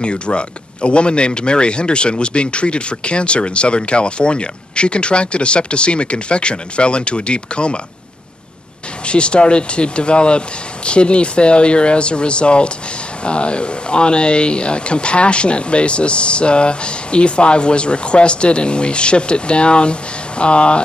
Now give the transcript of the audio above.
New drug. A woman named Mary Henderson was being treated for cancer in Southern California. She contracted a septicemic infection and fell into a deep coma. She started to develop kidney failure as a result. On a compassionate basis, E5 was requested and we shipped it down.